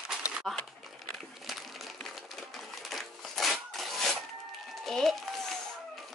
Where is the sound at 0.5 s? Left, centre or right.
Centre.